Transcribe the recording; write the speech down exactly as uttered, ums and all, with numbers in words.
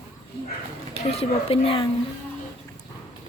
คือสิบ่เป็นหยัง